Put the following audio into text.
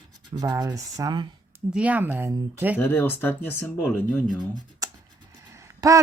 Balsam. Diamenty. Cztery ostatnie symbole, niuniu.